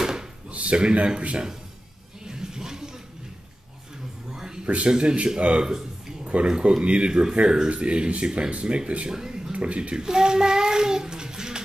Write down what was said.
79%. Percentage of quote unquote needed repairs the agency plans to make this year, 22. No, Mommy.